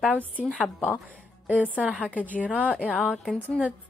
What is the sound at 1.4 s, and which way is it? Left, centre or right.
A woman's voice, right.